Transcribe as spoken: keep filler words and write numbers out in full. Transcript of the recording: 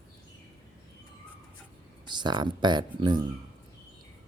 สามแปดหนึ่ง